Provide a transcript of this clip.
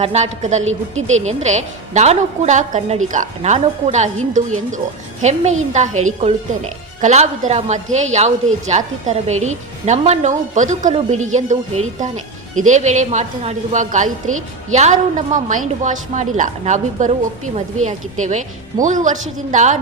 ಕರ್ನಾಟಕದಲ್ಲಿ ಹುಟ್ಟಿದ್ದೇನೆಂದ್ರೆ ನಾನು ಕೂಡ ಕನ್ನಡಿಗ, ನಾನು ಕೂಡ ಹಿಂದೂ ಎಂದು ಹೆಮ್ಮೆಯಿಂದ ಹೇಳಿಕೊಳ್ಳುತ್ತೇನೆ. ಕಲಾವಿದರ ಮಧ್ಯೆ ಯಾವುದೇ ಜಾತಿ ತರಬೇಡಿ, ನಮ್ಮನ್ನು ಬದುಕಲು ಬಿಡಿ ಎಂದು ಹೇಳಿದ್ದಾನೆ. ಇದೇ ವೇಳೆ ಮಾತನಾಡಿರುವ ಗಾಯತ್ರಿ, ಯಾರೂ ನಮ್ಮ ಮೈಂಡ್ ವಾಶ್ ಮಾಡಿಲ್ಲ, ನಾವಿಬ್ಬರು ಒಪ್ಪಿ ಮದುವೆಯಾಗಿದ್ದೇವೆ. 3 ವರ್ಷದಿಂದ.